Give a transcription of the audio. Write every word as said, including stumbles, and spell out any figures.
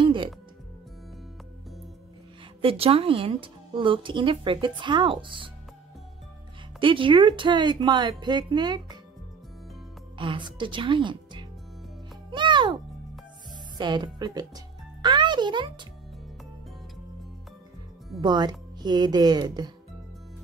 It. The giant looked in the Frippet's house. "Did you take my picnic?" asked the giant. "No," said Frippet. "I didn't." But he did.